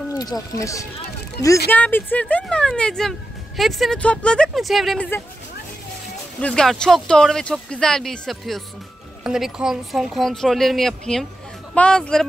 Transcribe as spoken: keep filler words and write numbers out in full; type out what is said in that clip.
Olmayacakmış. Rüzgar, bitirdin mi anneciğim? Hepsini topladık mı çevremizi? Rüzgar, çok doğru ve çok güzel bir iş yapıyorsun. Ben de bir kon- son kontrollerimi yapayım. Bazıları